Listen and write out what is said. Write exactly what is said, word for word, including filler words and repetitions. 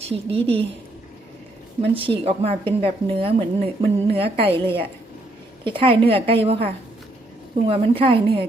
ฉีกดีดีๆมันฉีกออกมาเป็นแบบเนื้อเหมือนเนื้อมันเนื้อไก่เลยอะคล้ายๆเนื้อไก่ป่ะค่ะลุงว่ามันคล้ายเนื้อ